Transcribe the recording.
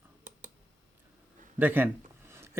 দেখেন।